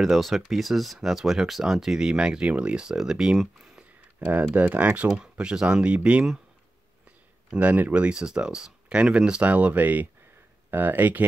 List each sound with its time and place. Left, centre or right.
0.0 s speech: centre
7.5 s speech: centre